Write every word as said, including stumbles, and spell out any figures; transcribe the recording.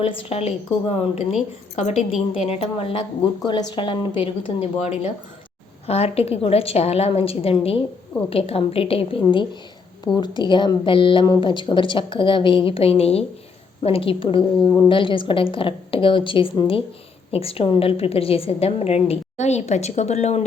Cholesterol ఎక్కువగా ఉంటుంది కాబట్టి దీన్ని తినటం వల్ల గుడ్ కొలెస్ట్రాల్ అనేది పెరుగుతుంది బాడీలో. హార్ట్కి కూడా చాలా మంచిదండి. ఓకే, కంప్లీట్ అయిపోయింది. పూర్తిగా బెల్లము పచ్చి కొబ్బరి చక్కగా వేగిపోయినాయి. మనకి ఇప్పుడు ఉండలు చేసుకోవడానికి కరెక్ట్గా వచ్చేసింది. నెక్స్ట్ ఉండలు ప్రిపేర్ చేసేద్దాం రండి. ఈ పచ్చి కొబ్బరిలో ఉండే.